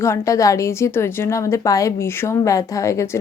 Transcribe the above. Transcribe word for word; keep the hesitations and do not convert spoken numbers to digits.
ঘন্টা দাঁড়িয়েছি, তো ওই জন্য আমাদের পায়ে ভীষণ ব্যথা হয়ে গেছে।